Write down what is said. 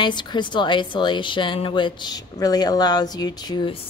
Nice crystal isolation, which really allows you to